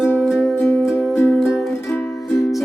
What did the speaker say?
(no speech)